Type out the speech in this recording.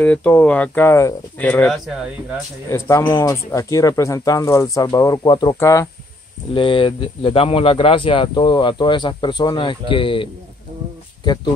De todos acá, Sí, gracias, ahí, gracias. Estamos aquí representando al Salvador 4K. Le damos las gracias a todas esas personas que estuvieron.